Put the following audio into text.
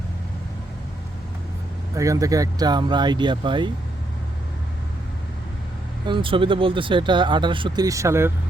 এখান থেকে একটা আমরা আইডিয়া পাই। ছবিতে বলতেছে এটা 1830 সালের।